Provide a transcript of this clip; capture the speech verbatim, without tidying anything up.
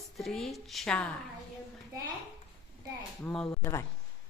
Зустрічає. День, день. Моло... Давай.